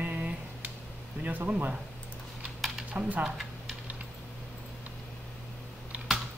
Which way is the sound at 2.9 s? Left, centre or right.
Right.